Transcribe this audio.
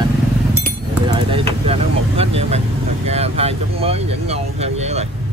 Rồi đây thực ra nó mục hết nha các bạn, thật ra thay chống mới vẫn ngon hơn nha các bạn.